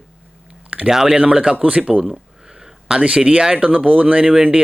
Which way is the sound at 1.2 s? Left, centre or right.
Right.